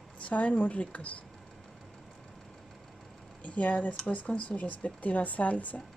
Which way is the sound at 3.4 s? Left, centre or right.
Left.